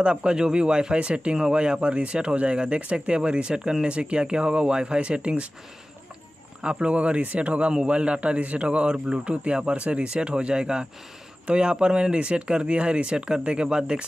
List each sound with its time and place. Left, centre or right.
0.0 s speech: centre
6.6 s speech: centre